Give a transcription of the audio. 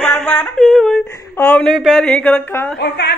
बार बार। आपने भी पैर यहीं कर रखा। और कहाँ?